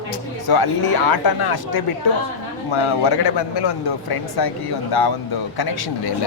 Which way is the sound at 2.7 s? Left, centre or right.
Left.